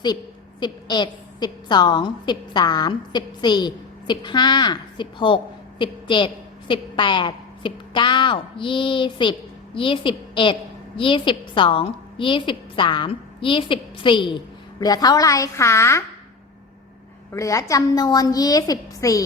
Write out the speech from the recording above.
10 11 12 13 14 15 16 17 18 19 20 21 22 23 24 เหลือเท่าไหร่คะ เหลือจำนวน 24